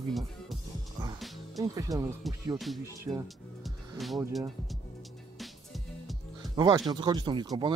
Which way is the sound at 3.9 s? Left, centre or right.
Centre.